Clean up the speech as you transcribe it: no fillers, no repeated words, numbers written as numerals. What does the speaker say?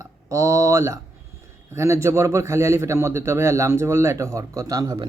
কলা। এখানে জবর পর খালি আলিফ, এটা মধ্যে তবে লাম জবর লা, এটা হরকত, টান হবে।